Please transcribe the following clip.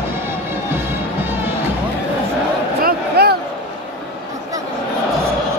Kalk, kalk.